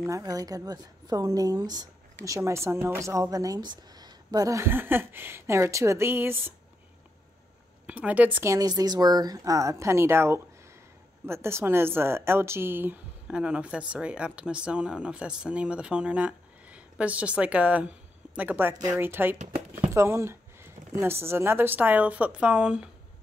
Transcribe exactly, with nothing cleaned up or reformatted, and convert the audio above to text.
I'm not really good with phone names. I'm sure my son knows all the names. But uh, there were two of these. I did scan these. These were uh, pennied out. But this one is a L G. I don't know if that's the right Optimus Zone. I don't know if that's the name of the phone or not. But it's just like a like a BlackBerry type phone. And this is another style of flip phone.